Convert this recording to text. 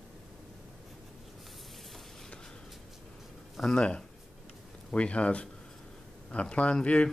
And there we have our plan view.